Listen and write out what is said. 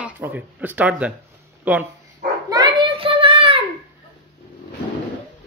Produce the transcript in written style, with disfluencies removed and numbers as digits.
Okay, let's start then. Go on. Nanu, come on!